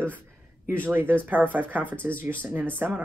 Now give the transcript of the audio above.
Usually those Power Five conferences, you're sitting in a seminar.